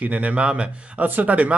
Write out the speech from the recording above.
Číny nemáme. Ale co tady máme?